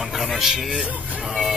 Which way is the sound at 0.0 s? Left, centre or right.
Centre.